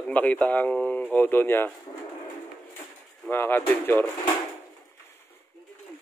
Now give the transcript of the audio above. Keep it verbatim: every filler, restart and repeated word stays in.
Makita ang odo niya, mga ka-adventure.